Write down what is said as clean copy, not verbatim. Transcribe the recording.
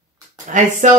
I saw.